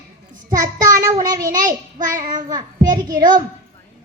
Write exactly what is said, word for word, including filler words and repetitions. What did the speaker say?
சத்தான உணவினை வ- வ- பெறுகிறோம்.